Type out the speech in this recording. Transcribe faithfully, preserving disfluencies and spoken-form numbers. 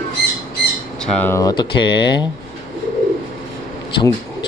자, 어떻게 정,